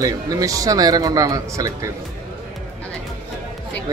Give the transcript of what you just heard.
നിമിഷ നേരം കൊണ്ടാണ് സെലക്ട് ചെയ്തത്. അതെ.